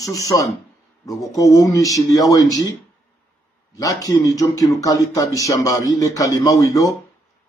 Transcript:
Hususwani, ndo pvoko wo unishiliya wendji, lakini djo mkini ukalitabisha mbapvi le kalima wilo,